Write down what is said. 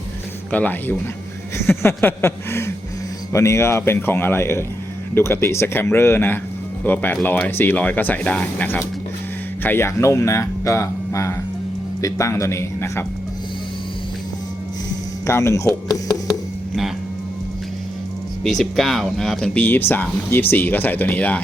ก็ไหลอยู่นะ วันนี้ก็เป็นของอะไรเอ่ย Ducati Scrambler นะ ตัว 800 400 ก็ใส่ได้นะครับ ใครอยากนุ่มนะ ก็มา ติดตั้งตัวนี้นะครับ 916 นะ ปี 19 นะครับ ถึงปี 23 24 ก็ใส่ตัวนี้ได้